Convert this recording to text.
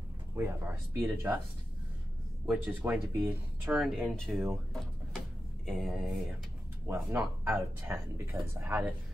We have our speed adjust, which is going to be turned into a, well, not out of 10 because I had it.